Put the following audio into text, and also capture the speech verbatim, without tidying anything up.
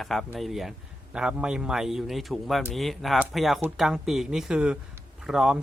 นะครับในเหรียญนะครับใหม่ๆอยู่ในถุงแบบนี้นะครับพญาครุฑกลางปีกนี่คือพร้อม